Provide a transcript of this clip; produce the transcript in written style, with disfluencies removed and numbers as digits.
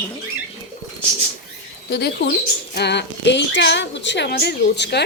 তো দেখুন, এইটা হচ্ছে আমাদের রোজকার।